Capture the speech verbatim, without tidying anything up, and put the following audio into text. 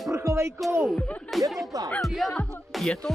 Prchovej kout. Je to tak? Jo. Je to?